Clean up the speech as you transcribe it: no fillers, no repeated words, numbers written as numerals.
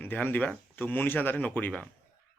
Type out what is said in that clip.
ধ্যান দিবা। তো মোৰ নিচিনা যাতে নকৰিবা।